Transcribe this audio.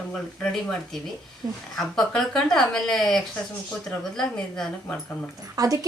Ready ಮಾಡ್ತೀವಿ. ಹಬ್ಬ ಕಳ್ಕೊಂಡು ಆಮೇಲೆ ಎಕ್ಸ್ಟ್ರಾ ಸುಮ್ಮ ಕೂತಿರೋ ಬದಲಾಗಿ ನಿಧಾನಕ್ಕೆ ಮಾಡ್ಕೊಂಡು ಮಾಡ್ಕೊಂಡು. ಅದಕ್ಕೆ.